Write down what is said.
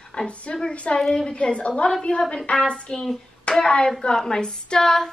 I'm super excited because a lot of you have been asking where I have got my stuff.